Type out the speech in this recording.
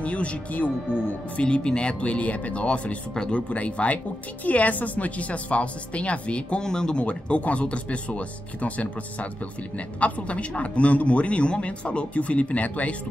News de que o Felipe Neto ele é pedófilo, estuprador, por aí vai. O que que essas notícias falsas têm a ver com o Nando Moura ou com as outras pessoas que estão sendo processadas pelo Felipe Neto? Absolutamente nada. O Nando Moura em nenhum momento falou que o Felipe Neto é estuprador.